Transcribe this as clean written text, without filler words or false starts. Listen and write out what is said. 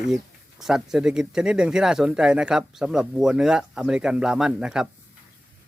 อีกสัตว์เศรษฐกิจชนิดหนึ่งที่น่าสนใจนะครับสำหรับวัวเนื้ออเมริกันบราหมันนะครับ